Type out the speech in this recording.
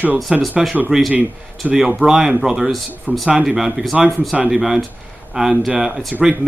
Send a special greeting to the O'Brien brothers from Sandymount, because I'm from Sandymount, and it's a great